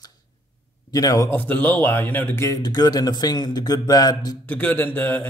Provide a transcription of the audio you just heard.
You know, of the Loa, you know, the good and the thing, the good, bad, the good and the